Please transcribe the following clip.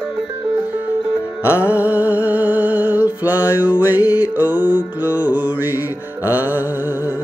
I'll fly away, oh glory, I'll